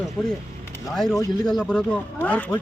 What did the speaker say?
ಕೊಡಿ. ಲಾಯರು ಇಲ್ಲಿಗೆಲ್ಲ ಬರೋದು. ಲಾಯರ್.